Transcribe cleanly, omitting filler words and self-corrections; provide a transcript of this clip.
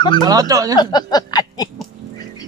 Kalocoknya.